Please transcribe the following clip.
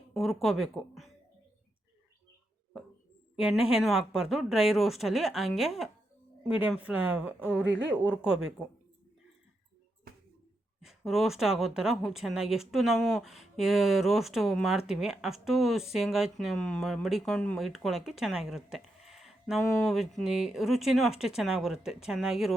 ಹುರ್ಕೋಬೇಕು. ಎಣ್ಣೆ ಏನೂ ಹಾಕ್ಬಾರ್ದು. ಡ್ರೈ ರೋಸ್ಟಲ್ಲಿ ಹಂಗೆ ಮೀಡಿಯಮ್ ಉರಿಲಿ ಹುರ್ಕೋಬೇಕು. ರೋಸ್ಟ್ ಆಗೋ ಥರ ಚೆನ್ನಾಗಿ ಎಷ್ಟು ನಾವು ರೋಸ್ಟು ಮಾಡ್ತೀವಿ ಅಷ್ಟು ಶೇಂಗಾ ಮಡಿಕೊಂಡು ಇಟ್ಕೊಳ್ಳೋಕ್ಕೆ ಚೆನ್ನಾಗಿರುತ್ತೆ. ನಾವು ರುಚಿನೂ ಅಷ್ಟೇ ಚೆನ್ನಾಗಿ ಬರುತ್ತೆ. ಚೆನ್ನಾಗಿ.